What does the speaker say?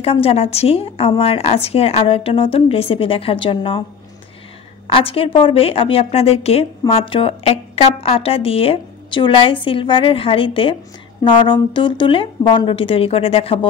Welcome জানাচ্ছি আমার আজকের আরও একটা নতুন রেসিপি দেখার জন্য। আজকের পর্বে আমি আপনাদেরকে মাত্র 1 কাপ আটা দিয়ে চুলায় সিলভারের হাঁড়িতে নরম তুলতুলে বনরুটি তৈরি করে দেখাবো।